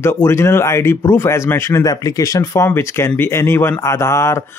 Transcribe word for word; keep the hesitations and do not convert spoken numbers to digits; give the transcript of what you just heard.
The original I D proof as mentioned in the application form, which can be anyone, Aadhaar.